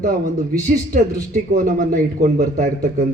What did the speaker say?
ಒಂದು ವಿಶಿಷ್ಟ ದೃಷ್ಟಿಕೋನವನ್ನು ಇಟ್ಕೊಂಡು ಬರ್ತಾ ಇರ್ತಕ್ಕಂಥ.